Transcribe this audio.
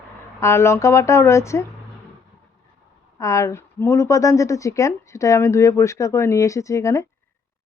আর লঙ্কা বাটাও রয়েছে। আর মূল উপাদান যেটা চিকেন, সেটাই আমি ধুয়ে পরিষ্কার করে নিয়ে এসেছি এখানে।